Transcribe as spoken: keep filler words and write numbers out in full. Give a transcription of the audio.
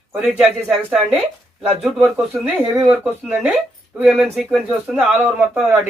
Courier charges extra అండి. ఇలా jute work వస్తుంది, హెవీ వర్క్ వస్తుందండి. టూ ఎంఎం సీక్వెన్స్ వస్తుంది. ఆల్ ఓవర్ మొత్తం.